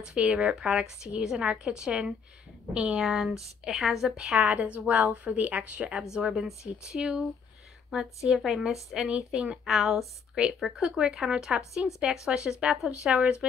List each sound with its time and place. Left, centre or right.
0.0 s a woman's voice: centre
4.4 s a woman's voice: right
6.1 s a woman's voice: centre